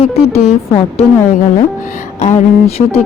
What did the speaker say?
দেখতে ডে 14 হয়ে গেল। আর মিশো থেকে।